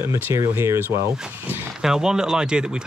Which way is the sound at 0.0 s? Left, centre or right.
Right.